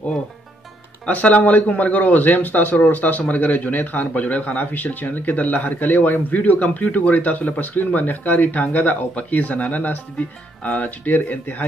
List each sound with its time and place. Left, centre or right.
1.0 s speech: left